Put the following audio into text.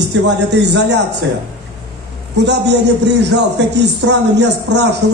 Фестиваль — это изоляция. Куда бы я ни приезжал, в какие страны, меня спрашивают.